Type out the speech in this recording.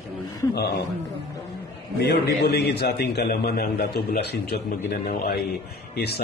Oo. Mayor, di po lingid sa ating kaalaman na ang Datu Blah Sinsuat Maguindanao ay isa